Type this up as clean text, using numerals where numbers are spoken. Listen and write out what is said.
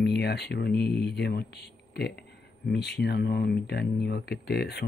宮代にいでもちて、三品の三段に分けて、そ。